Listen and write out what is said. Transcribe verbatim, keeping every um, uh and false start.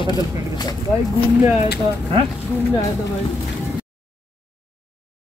Girlfriend के साथ? भाई घूमने आया था, हैं? घूमने आया था भाई।